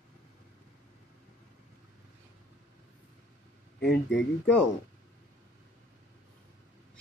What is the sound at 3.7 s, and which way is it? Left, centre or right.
Speech, left.